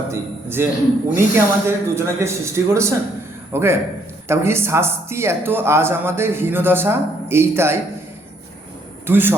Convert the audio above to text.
যে উনি কি আমাদের দুজনাকে সৃষ্টি করেছেন? ওকে, তারপর কি শাস্তি এত আজ আমাদের হীনদশা এই তাই তুই।